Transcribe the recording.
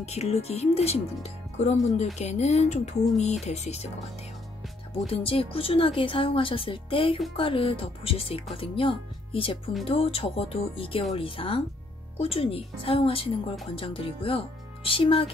기르기 힘드신 분들, 그런 분들께는 좀 도움이 될 수 있을 것 같아요. 자, 뭐든지 꾸준하게 사용하셨을 때 효과를 더 보실 수 있거든요. 이 제품도 적어도 2개월 이상 꾸준히 사용하시는 걸 권장드리고요. 심하게